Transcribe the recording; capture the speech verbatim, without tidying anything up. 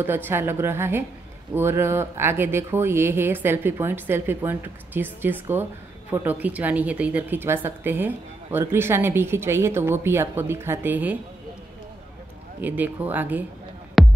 अच्छा लग रहा है। और आगे देखो ये है selfie point. Selfie point जिस जिसको फोटो खिंचवानी है तो इधर खिंचवा सकते हैं। और कृषा ने भी खिंचवाई है तो वो भी आपको दिखाते हैं। ये देखो आगे।